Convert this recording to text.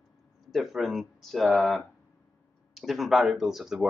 Different variables of the